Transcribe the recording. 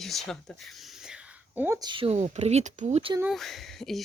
Дівчата. От що, привіт Путіну. І